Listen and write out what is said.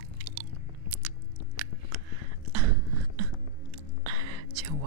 Chihuahua.